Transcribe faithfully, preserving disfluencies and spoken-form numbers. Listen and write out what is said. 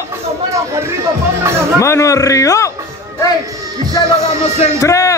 Mano arriba. Ey, y se lo damos en tres.